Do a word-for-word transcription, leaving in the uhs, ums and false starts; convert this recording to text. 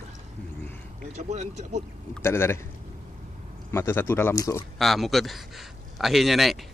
Hmm. Cabut, nanti cabut. Tak ada, tak ada. Mata satu dalam masuk. Ha, muka akhirnya naik.